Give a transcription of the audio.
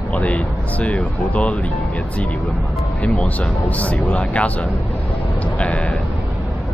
我哋需要好多年嘅資料㗎嘛，喺網上好少啦，加上。